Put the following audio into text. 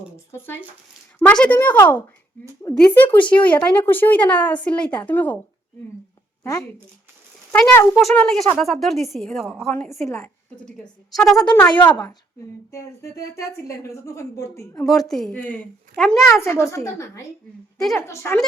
মাসি, তুমি কও, দিছি খুশি হইয়া, তাই না? খুশি হইতা না চিল্লাইতা, তুমি কও। হ্যাঁ, তাই না? উপাসনা লাগে সাদা চাদর দিছি, ওই দেখো ওখানে চিল্লায়। তো ঠিক আছে। সাদা চাদর নাইও আবার। ভর্তি। ভর্তি এমনি আছে, ভর্তি। আমি তো।